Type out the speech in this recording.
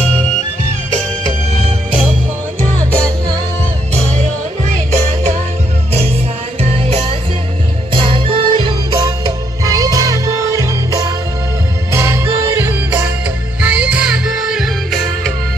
दख'ना गानना आर'नाइ लाना मोसानाया जोंनि बागुरुम्बा, हाय बागुरुम्बा, बागुरुम्बा, हाय बागुरुम्बा।